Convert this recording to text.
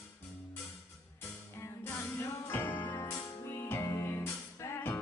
And I know that we expect.